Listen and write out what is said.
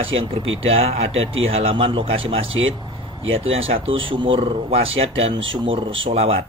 Yang berbeda ada di halaman lokasi masjid, yaitu yang satu sumur wasiat dan sumur solawat.